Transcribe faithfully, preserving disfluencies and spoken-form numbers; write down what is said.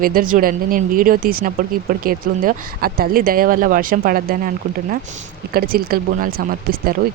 Weather చూడండి, నేను video తీసినప్పటికి ఇప్పటికి ఎట్లుందో. ఆ తల్లి దయ వల్ల వర్షం పడద్దని అనుకుంటున్నా. ఇక్కడ చిలకల బోనాలు సమర్పిస్తారు.